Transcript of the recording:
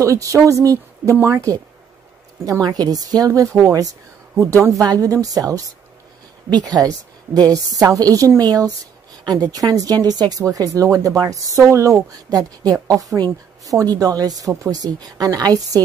So it shows me the market. The market is filled with whores who don't value themselves because the South Asian males and the transgender sex workers lowered the bar so low that they're offering $40 for pussy. And I say